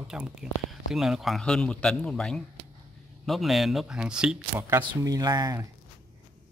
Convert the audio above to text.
Kg, tức là khoảng hơn 1 tấn một bánh. Lốp này lốp hàng xịn của Kasumila này.